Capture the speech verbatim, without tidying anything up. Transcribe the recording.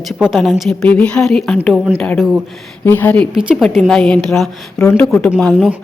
చచ్చిపోతానని చెప్పి విహారీ అంటూ ఉంటాడు. విహారీ, పిచ్చి పట్టిందా ఏంట్రా? రెండు కుటుంబాలను.